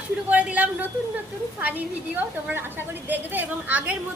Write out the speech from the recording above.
শুরু করে দিলাম নতুন নতুন ফানি ভিডিও, তোমরা আশা করি দেখবে এবং আগের মতো।